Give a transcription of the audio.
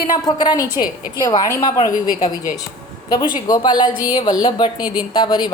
ફકરાની છે એટલે વાણીમાં પણ વિવેક આવી જાય છે. પ્રભુ શ્રી ગોપાલલાલજીએ વલ્લભ ભટ્ટની દીનતાભરી.